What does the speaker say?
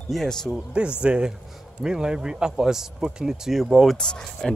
Yeah, so this is the main library I was spoken to you about, and.